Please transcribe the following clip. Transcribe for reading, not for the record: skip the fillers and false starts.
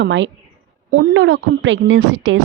সময় অন্যরকম pregnancy test.